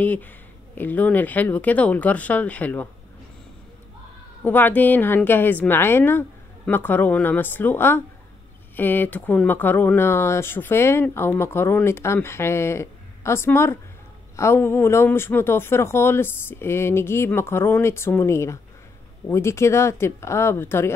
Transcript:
اللون الحلو كده والجرشة الحلوة. وبعدين هنجهز معانا مكرونة مسلوقة، تكون مكرونة شوفان أو مكرونة قمح اسمر، أو لو مش متوفرة خالص نجيب مكرونة سومونيلا، ودي كده تبقى بطريقة.